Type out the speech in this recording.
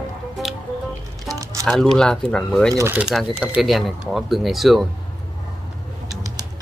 Alula phiên bản mới, nhưng mà thực ra cái đèn này có từ ngày xưa rồi.